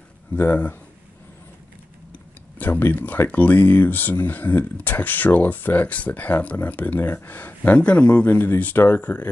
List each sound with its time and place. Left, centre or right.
0.4 s speech: left
2.6 s speech: left